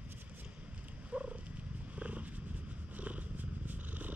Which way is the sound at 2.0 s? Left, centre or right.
Right.